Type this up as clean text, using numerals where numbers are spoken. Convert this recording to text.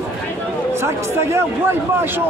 8 taga, voy mashalloh.